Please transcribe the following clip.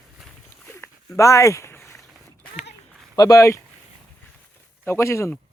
Bye. Bye bye. सावकाश ये सोनू.